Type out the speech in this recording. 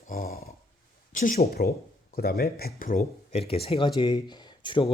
75%, 그 다음에 100% 이렇게 세 가지 추력을.